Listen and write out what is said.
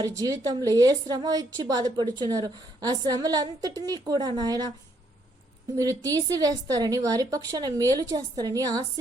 జీవితంలో ఏ శ్రమ ఇచ్చి బాధపడుచున్నారో ఆ శ్రమలంతటినీ కూడా నాయన మీరు తీసివేస్తారని, వారి పక్షాన మేలు చేస్తారని.